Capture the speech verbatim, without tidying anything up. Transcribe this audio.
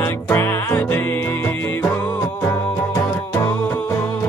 Friday. Whoa.